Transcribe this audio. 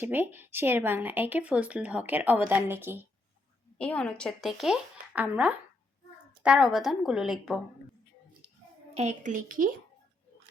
হিসেবে শেরে বাংলা একে ফজলুল হকের অবদান লিখি। এই অনুচ্ছেদ থেকে আমরা তার অবদানগুলো লিখব। এক লিখি।